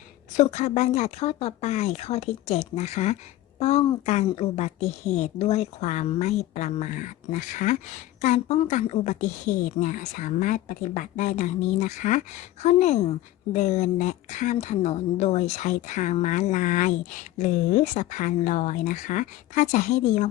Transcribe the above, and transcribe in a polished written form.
สุขบัญญัติข้อต่อไปข้อที่ 7 นะคะ ป้องกันอุบัติเหตุด้วยความไม่ประมาทนะคะ การป้องกันอุบัติเหตุเนี่ยสามารถปฏิบัติได้ดังนี้นะคะ ข้อ 1 เดินและข้ามถนนโดยใช้ทางม้าลาย หรือสะพานลอยนะคะ ถ้าจะให้ดี